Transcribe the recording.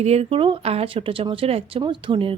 জিরের গুঁড়ো আর ছোটো চামচের 1 চামচ ধনের।